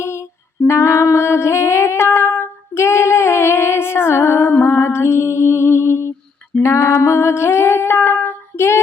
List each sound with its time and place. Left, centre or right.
0.0 s female singing: left
0.7 s music: left
6.6 s a sound: left